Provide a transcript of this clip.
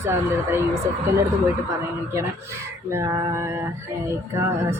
സാറിന്റെ അടുത്ത്, യൂസഫ് ഖാന്റെ അടുത്ത് പോയിട്ട് പറയാനിരിക്കുകയാണ്, ഇക്ക.